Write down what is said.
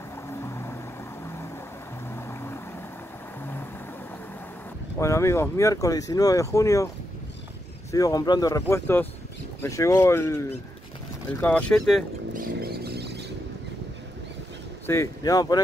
Bueno amigos, miércoles 19 de junio, sigo comprando repuestos. Me llegó el caballete. Sí, le vamos a poner.